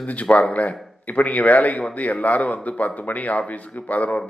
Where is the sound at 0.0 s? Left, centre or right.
Left.